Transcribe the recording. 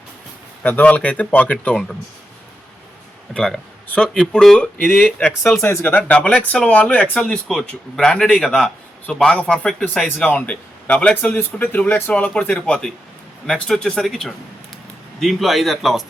పెద్దవాళ్ళకైతే పాకెట్తో ఉంటుంది ఇట్లాగా. సో ఇప్పుడు ఇది ఎక్సెల్ సైజ్ కదా, డబల్ ఎక్సెల్ వాళ్ళు ఎక్సెల్ తీసుకోవచ్చు, బ్రాండెడ్ కదా. సో బాగా పర్ఫెక్ట్ సైజ్గా ఉంటాయి. డబల్ ఎక్సెల్ తీసుకుంటే త్రిబుల్ ఎక్సెల్ వాళ్ళకి కూడా సరిపోతాయి. నెక్స్ట్ వచ్చేసరికి చూడండి, దీంట్లో ఐదు ఎట్లా వస్తాయి.